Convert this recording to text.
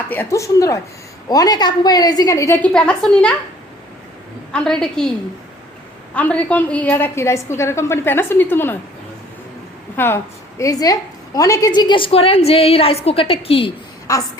এত সুন্দর হয়। অনেক আপু ভাইয়ের এই যেখানে, এটা কি প্যানাসোনিক না? আমরা এটা কি, আমরা এরকম ইয়াটা কি রাইস কুকারের কোম্পানি প্যানাসোনিক তো মনে হয়। হ্যাঁ, এই যে অনেকে জিজ্ঞেস করেন যে এই রাইস কুকারটা কি। আজকে।